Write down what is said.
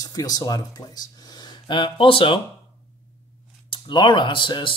Feels so out of place. Also, Laura says,